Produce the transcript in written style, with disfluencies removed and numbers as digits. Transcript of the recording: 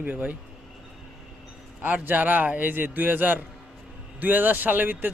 ভাই। আর যারা এই যে 2000 সালের ভিতরে।